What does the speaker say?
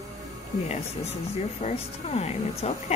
Yes, this is your first time. It's okay.